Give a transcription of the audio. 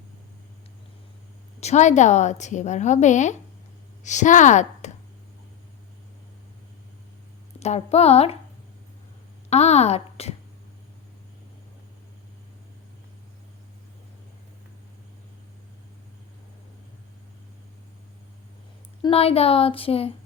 6 দেওয়া আছে, এবার হবে 7, তারপর 8, 9 দেওয়া আছে।